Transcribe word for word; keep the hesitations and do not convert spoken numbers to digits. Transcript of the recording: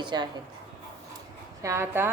आहेत. ह्या आता.